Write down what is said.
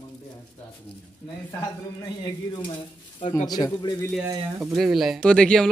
नहीं, 7 रूम नहीं, एक ही रूम है। और कपड़े कुपड़े भी ले आए हैं। कपड़े भी लाए। तो देखिए हम।